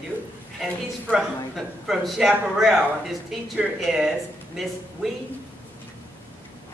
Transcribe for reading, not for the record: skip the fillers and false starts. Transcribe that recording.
And he's from Chaparral. His teacher is Miss Wee.